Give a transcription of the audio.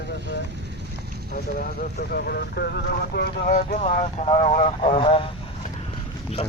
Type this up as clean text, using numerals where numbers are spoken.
টাকা খরচ করেছে যাবতীয়।